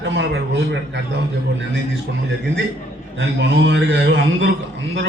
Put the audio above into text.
మనం రోజులు కడతామని చెప్పి నిర్ణయం తీసుకోవడం జరిగింది. దానికి మనోహర్ గారు అందరూ.